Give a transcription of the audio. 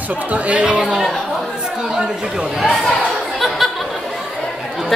食と栄養のスクーリング授業です。